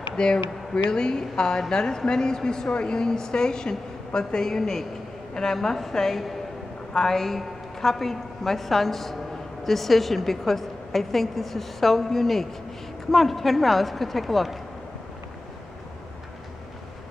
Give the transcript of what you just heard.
They're really not as many as we saw at Union Station, but they're unique. And I must say, I copied my son's decision because I think this is so unique. Come on, turn around, let's go take a look.